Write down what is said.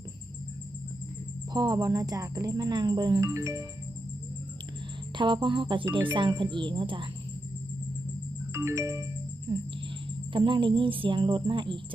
พอบ่เนาะจ้าก็เลยมานั่งเบิ่ง ถ้าว่าพอเราก็สิได้สั่งเพิ่นอีกเนาะจ้ะ กำลังได้ยินเสียงรถมาอีก